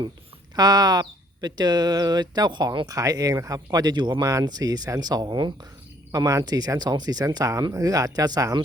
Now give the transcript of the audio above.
ถ้าไปเจอเจ้าของขายเองนะครับ ก็จะอยู่ประมาณ 420,000ประมาณ 420,000 430,000หรืออาจจะ